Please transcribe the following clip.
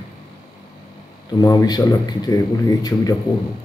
তো মা বিশালাক্ষীতে বলি এই ছবিটা করবো।